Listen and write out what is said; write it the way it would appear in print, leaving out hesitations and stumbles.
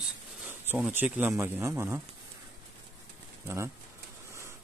Soni cheklanmagan mana. Mana.